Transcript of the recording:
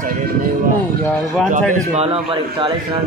नहीं हुआ। नहीं यार, वन साइडेड। बालों पर 41 रन।